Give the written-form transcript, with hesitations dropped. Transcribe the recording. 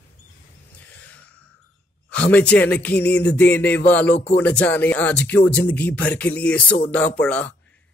हमें चैन की नींद देने वालों को न जाने आज क्यों जिंदगी भर के लिए सोना पड़ा।